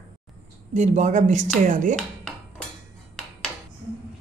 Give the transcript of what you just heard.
దీన్ని బాగా మిక్స్ చేయాలి.